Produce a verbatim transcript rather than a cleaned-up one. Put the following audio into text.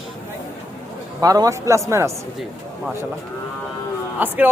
বারো মাস plus minus. জি। মাশাআল্লাহ। আজকের।